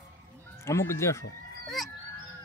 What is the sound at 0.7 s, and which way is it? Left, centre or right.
Speech, left.